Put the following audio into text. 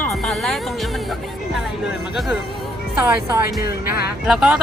ตอนแรกตรงเนี้ยมันก็ไม่มีอะไรเลย มันก็คือซอยซอยหนึ่งนะคะ แล้วก็